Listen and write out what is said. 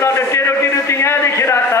Tarot टिरो त यहाँ लेखिरहेको छ।